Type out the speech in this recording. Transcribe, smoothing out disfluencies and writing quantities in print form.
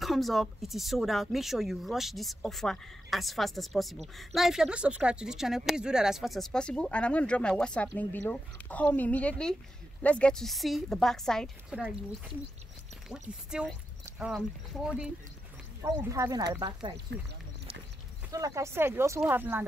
Comes up, it is sold out. Make sure you rush this offer as fast as possible. Now, if you have not subscribed to this channel, please do that as fast as possible. And I'm going to drop my WhatsApp link below. Call me immediately. Let's get to see the back side so that you will see what is still holding, what we'll be having at the back side too. So like I said, you also have land.